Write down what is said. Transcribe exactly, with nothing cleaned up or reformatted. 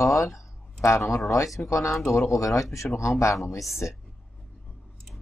برنامه رو write می‌کنم، دوباره overwrite می‌شه رو همون برنامه سه.